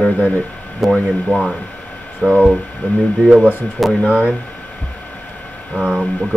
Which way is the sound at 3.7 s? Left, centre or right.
Centre.